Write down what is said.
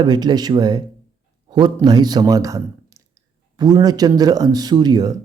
भेटल्याशिवाय होत नाही समाधान. पूर्णचंद्र अन सूर्य.